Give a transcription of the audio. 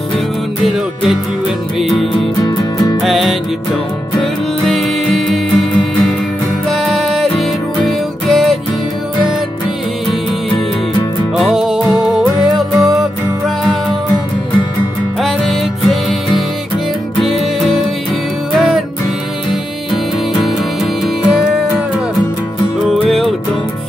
Soon it'll get you and me. And you don't believe that it will get you and me. Oh, well, look around, and it can kill you and me. Yeah. Well, don't.